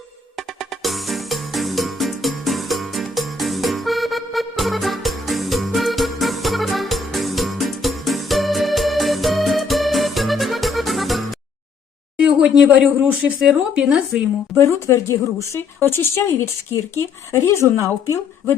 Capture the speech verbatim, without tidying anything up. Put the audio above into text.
Сьогодні варю груші в сиропі на зиму. Беру тверді груші, очищаю від шкірки, ріжу навпіл.